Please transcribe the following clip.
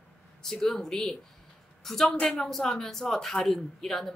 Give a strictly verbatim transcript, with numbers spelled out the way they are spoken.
지금 우리 부정대명사 하면서 다른이라는.